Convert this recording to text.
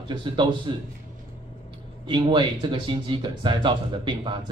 就是都是因为这个心肌梗塞造成的并发症。